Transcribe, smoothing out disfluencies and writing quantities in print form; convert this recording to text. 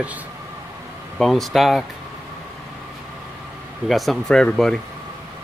Bone stock. We got something for everybody.